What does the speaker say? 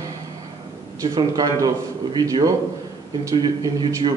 Different kind of video in YouTube.